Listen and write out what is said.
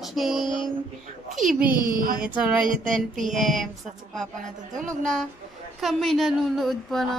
Watching TV. It's already 10 p.m. So si Papa natutulog na. Kami nanonood pa.